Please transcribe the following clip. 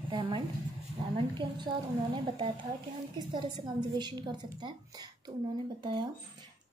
Raymond के अनुसार उन्होंने बताया था कि हम किस तरह से कंजर्वेशन कर सकते हैं। तो उन्होंने बताया।